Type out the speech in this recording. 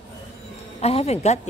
I haven't got